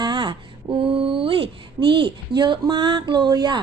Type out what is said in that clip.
อุ้ยนี่เยอะมากเลยอะ